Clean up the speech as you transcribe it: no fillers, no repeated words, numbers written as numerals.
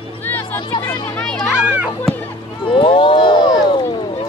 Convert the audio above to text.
そっち黒じゃないよ。おお。